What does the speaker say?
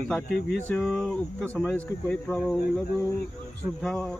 ताकि बीच उक्त समय इसकी कोई प्रॉब्लम सुविधा।